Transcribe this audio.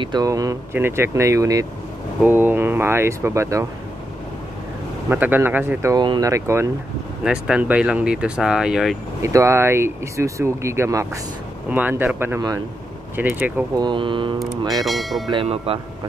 Itong chinecheck na unit kung maayos pa ba to. Matagal na kasi itong na-recon, na standby lang dito sa yard. Ito ay Isuzu Gigamax. Umaandar pa naman. Chinecheck ko kung mayroong problema pa.